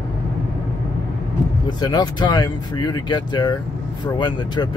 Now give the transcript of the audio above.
With enough time for you to get there for when the trip